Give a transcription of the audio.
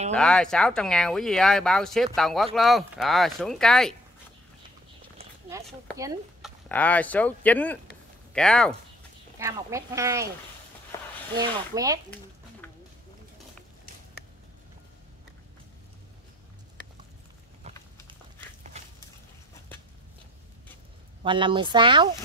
Rồi 600 ngàn quý vị ơi, bao ship toàn quốc luôn. Rồi xuống cây. Mã số 9. Rồi số 9 cao. Cao 1m2. Ngang 1 m. Hoành là 16.